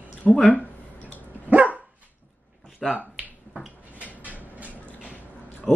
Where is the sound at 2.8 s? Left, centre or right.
Centre.